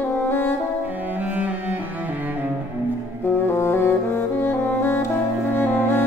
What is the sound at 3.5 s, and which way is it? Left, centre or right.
Brass instrument, left.